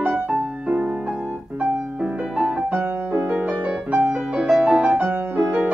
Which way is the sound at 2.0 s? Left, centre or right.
Centre.